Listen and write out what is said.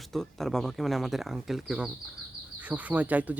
তার বাবাকে, মানে আমাদের আঙ্কেলকে, এবং সবসময় চাইতো।